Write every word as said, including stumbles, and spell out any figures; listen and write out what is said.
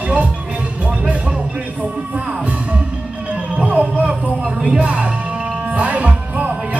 ยกเหตุผลให้พระองค์ได้ทรงทราบ พระองค์ก็ทรงอนุญาตใช้มันข้อพยา